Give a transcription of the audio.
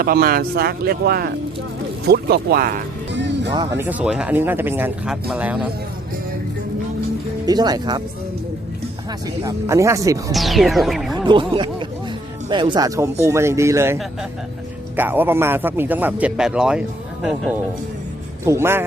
ประมาณสักเรียกว่า ฟุตกว่าๆว้าวอันนี้ก็สวยฮะ อันนี้น่าจะเป็นงานคัดมาแล้วนะ นี่เท่าไหร่ครับ 50ครับ อันนี้50โอ้โหดู แม่อุตส่าห์ชมปูมาอย่างดีเลย กะว่าประมาณสักมีตั้งแบบ700-800โอ้โห ถูกมาก